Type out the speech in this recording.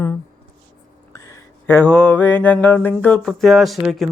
യഹോവേ, ഞങ്ങൾ നിങ്കൽ പ്രത്യാശ വയ്ക്കുന്നു.